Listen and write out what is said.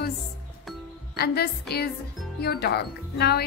And this is your dog. Now